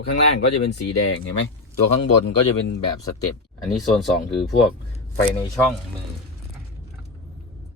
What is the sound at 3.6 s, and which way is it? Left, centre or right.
Speech, centre.